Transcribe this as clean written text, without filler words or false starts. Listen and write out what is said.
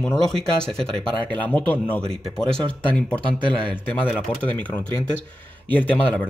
Inmunológicas, etcétera, y para que la moto no gripe. Por eso es tan importante el tema del aporte de micronutrientes y el tema de la verdura.